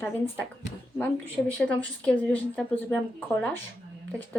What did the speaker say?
A więc tak, mam tu się wyświetlą wszystkie zwierzęta, bo zrobiłam kolaż. Tak to.